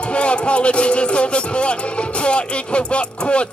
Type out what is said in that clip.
Politicians on the board, caught in corrupt courts.